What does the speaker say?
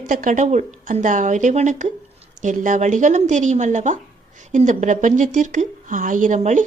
கடவுள் அந்த இறைவனுக்கு எல்லா வழிகளும் தெரியும் அல்லவா? இந்த பிரபஞ்சத்திற்கு 1000 வழி.